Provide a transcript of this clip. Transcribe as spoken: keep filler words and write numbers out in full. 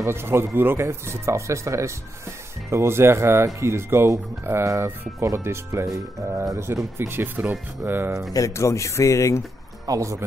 Wat zijn grote broer ook heeft, is de twaalf zestig S. Dat wil zeggen keyless go, uh, full color display, uh, er zit een quickshifter op. Uh, Elektronische vering. Alles op.